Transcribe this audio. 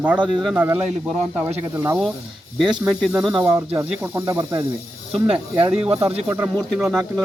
ಮಾಡೋದಿದ್ರೆ ನಾವೆಲ್ಲ ಇಲ್ಲಿ ಬರುವಂಥ ಅವಶ್ಯಕತೆ ಇಲ್ಲ. ನಾವು ಬೇಸ್ಮೆಂಟಿಂದನೂ ನಾವು ಅರ್ಜಿ ಕೊಟ್ಕೊಂಡೇ ಬರ್ತಾ ಇದ್ವಿ. ಸುಮ್ಮನೆ ಇವತ್ತು ಅರ್ಜಿ ಕೊಟ್ಟರೆ 3 ತಿಂಗಳು, 4 ತಿಂಗಳು.